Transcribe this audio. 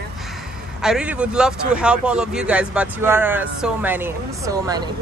I really would love to help all of you guys, but you are so many, so many.